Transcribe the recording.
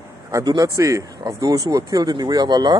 And do not say of those who were killed in the way of Allah.